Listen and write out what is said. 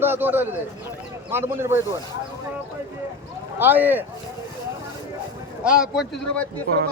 दोन राहिले. मांड 3 रुपये दोन आहे. हा, 25 रुपये, 30 रुपये.